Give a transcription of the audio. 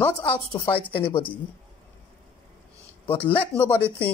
Not out to fight anybody, but let nobody think.